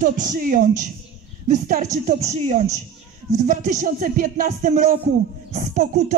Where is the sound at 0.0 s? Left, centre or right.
Right.